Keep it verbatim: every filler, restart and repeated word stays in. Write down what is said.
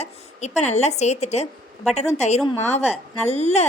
இப்போ நல்லா சேர்த்துட்டு பட்டரும் தயிரும் மாவை நல்லா.